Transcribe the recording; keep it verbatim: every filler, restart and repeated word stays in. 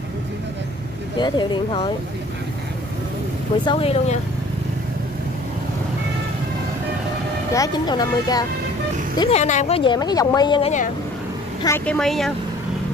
Giới thiệu điện thoại mười sáu gi ga bai luôn nha. Giá chín trăm năm mươi k. Tiếp theo này em có về mấy cái dòng mi nha cả nhà. Hai cây mi nha.